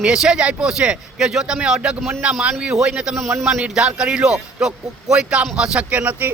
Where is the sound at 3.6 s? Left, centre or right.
Centre.